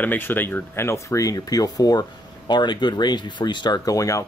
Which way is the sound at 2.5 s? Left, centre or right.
Left.